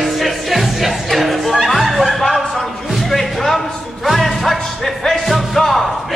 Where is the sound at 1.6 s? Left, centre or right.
Centre.